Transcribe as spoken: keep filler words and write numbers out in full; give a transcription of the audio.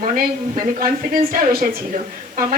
মনে মানে কনফিডেন্সটাও এসেছিল আমার।